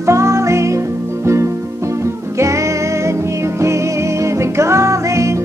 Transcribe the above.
Falling, can you hear me calling?